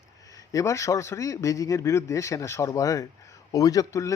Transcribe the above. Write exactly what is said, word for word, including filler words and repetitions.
এবার সরাসরি বেজিংয়ের বিরুদ্ধে সেনা সরবরাহের অভিযোগ তুললেন।